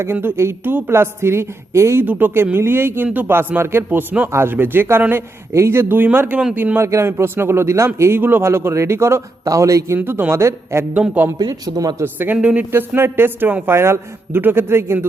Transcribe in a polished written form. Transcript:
কিন্তু এই 2 + 3 এই দুটোকে মিলিয়েই কিন্তু 5 মার্কের প্রশ্ন আসবে। যে কারণে এই যে 2 মার্ক এবং 3 মার্কের আমি প্রশ্নগুলো দিলাম, এইগুলো ভালো করে রেডি করো, তাহলেই কিন্তু তোমাদের একদম কমপ্লিট। শুধুমাত্র second unit test নয়, টেস্ট এবং ফাইনাল দুটো ক্ষেত্রেই কিন্তু।